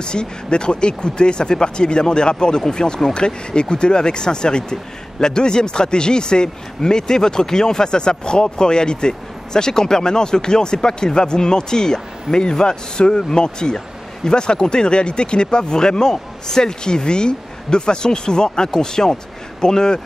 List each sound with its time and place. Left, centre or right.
0.0 s speech: left